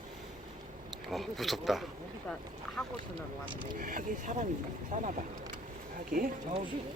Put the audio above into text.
무섭다. 하고서는 왔네. 여기 사람이 사나 봐. 여기.